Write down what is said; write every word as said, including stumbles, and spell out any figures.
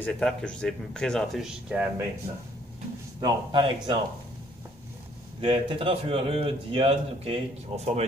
Étapes que je vous ai présentées jusqu'à maintenant. Donc, par exemple, le tétrafluorure d'iode, OK, on forme un